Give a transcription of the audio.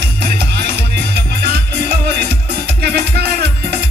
अरे झार कोने जमना इलोरे।